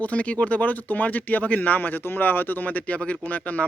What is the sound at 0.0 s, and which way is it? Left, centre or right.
Speech, left.